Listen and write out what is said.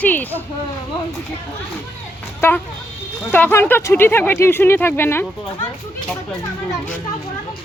তখন তো ছুটি থাকবে, টিউশনি থাকবে না।